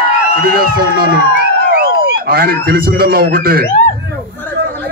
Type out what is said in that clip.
తెలియజేస్తా ఉన్నాను. ఆయనకు తెలిసిందల్లా ఒకటే.